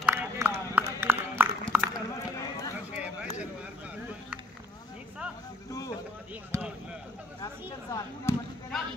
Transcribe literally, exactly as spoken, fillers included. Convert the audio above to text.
Two.